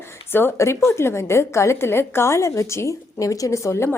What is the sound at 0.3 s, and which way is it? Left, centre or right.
A woman's voice, left.